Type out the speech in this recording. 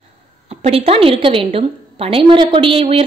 அப்படித்தான் இருக்க வேண்டும். பனைமரக் கொடியை உயர்.